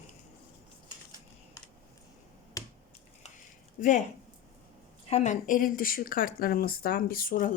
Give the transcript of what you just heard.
Ve hemen eril dişil kartlarımızdan bir soralım.